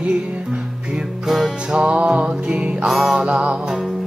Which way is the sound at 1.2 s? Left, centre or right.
Centre.